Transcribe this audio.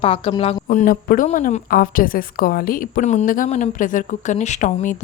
పాకంలాగా ఉన్నప్పుడు మనం ఆఫ్ చేసేసుకోవాలి. ఇప్పుడు ముందుగా మనం ప్రెషర్ కుక్కర్ని స్టవ్ మీద